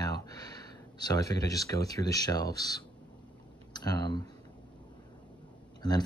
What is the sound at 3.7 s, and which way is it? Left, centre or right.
Speech, centre.